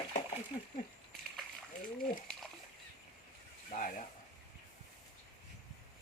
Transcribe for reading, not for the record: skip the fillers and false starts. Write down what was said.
โอ้ ได้แล้ว